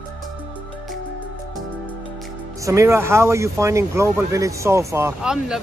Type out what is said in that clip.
Samira, how are you finding Global Village so far? I'm loving